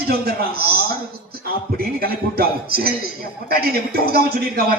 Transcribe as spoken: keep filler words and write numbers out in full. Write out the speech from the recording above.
வந்துடுறான் ஆறு குத்து. அப்படின்னு கிளப்பி விட்டாங்க. சரி. என் பொண்டாட்டி என்னை விட்டு கொடுக்காம சொல்லியிருக்கா.